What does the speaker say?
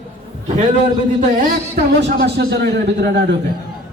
খেলোয়াড় ব্যতীত একটা মশা মাসের যেন এটার ভিতরে না ঢোকে।